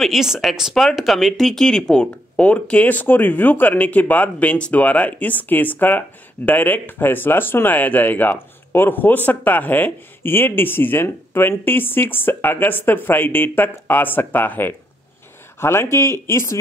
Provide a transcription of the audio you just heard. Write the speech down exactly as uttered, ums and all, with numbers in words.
इस expert committee की report और केस को रिव्यू करने के बाद बेंच द्वारा इस केस का डायरेक्ट फैसला सुनाया जाएगा और हो सकता है ये डिसीजन छब्बीस अगस्त फ्राइडे तक आ सकता है। हालांकि इस।